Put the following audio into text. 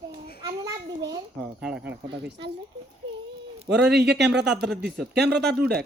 আমি লাভ দিবেন। হ্যাঁ, খাড়া খাড়া, কথা কইস। ওরা ইকে ক্যামেরা তাড়াতাড়ি দিছ, ক্যামেরা তাড়াতাড়ি উঠে।